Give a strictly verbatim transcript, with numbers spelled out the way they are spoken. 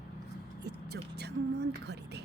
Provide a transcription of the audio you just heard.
이쪽 창문 걸이대.